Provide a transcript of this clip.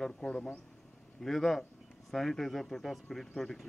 కడుక్కోవడమా, లేదా శానిటైజర్ తోట స్పిరిట్ తోటి.